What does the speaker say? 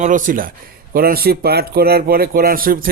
ওসিলা। কোরআন শরীফ পাঠ করার পরে কোরআন শরীফ।